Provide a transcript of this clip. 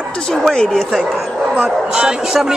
What does he weigh, do you think? About 70